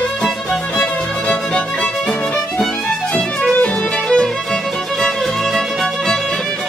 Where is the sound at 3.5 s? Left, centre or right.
Centre.